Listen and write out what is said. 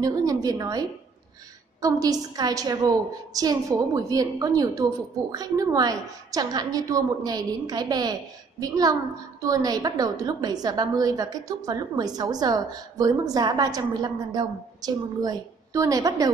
Nữ nhân viên nói. Công ty Sky Travel trên phố Bùi Viện có nhiều tour phục vụ khách nước ngoài, chẳng hạn như tour một ngày đến Cái Bè, Vĩnh Long. Tour này bắt đầu từ lúc 7 giờ 30 và kết thúc vào lúc 16 giờ với mức giá 315.000 đồng trên một người. Tour này bắt đầu.